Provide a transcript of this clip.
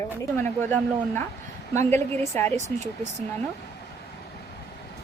మన గోదాంలో ఉన్న మంగళగిరి శారీస్ని చూపిస్తున్నాను.